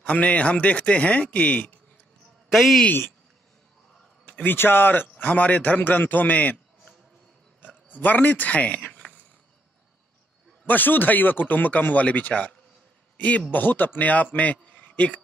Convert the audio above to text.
हम देखते हैं कि कई विचार हमारे धर्म ग्रंथों में वर्णित हैं। वसुधैव कुटुंबकम वाले विचार, ये बहुत अपने आप में एक।